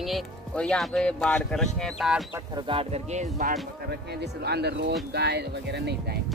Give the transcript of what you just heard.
और यहाँ पे बाढ़ कर रखे हैं, तार पत्थर गाड़ करके बाढ़ कर रखे हैं, जिससे अंदर रोज गाय वगैरह नहीं जाए।